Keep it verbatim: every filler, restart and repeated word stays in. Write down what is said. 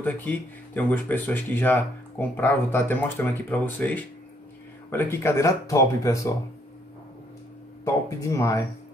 Aqui tem algumas pessoas que já compraram, vou estar até mostrando aqui para vocês. Olha que cadeira top, pessoal. Top demais.